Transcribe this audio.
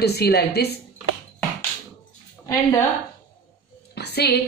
To see like this and see.